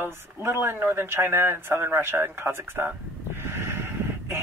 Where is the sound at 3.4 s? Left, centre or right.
Right.